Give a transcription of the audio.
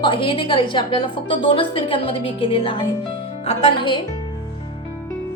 हे नाही करायचे आपल्याला, फक्त दोनच फिरक्यांमध्ये मी केलेलं आहे. आता हे.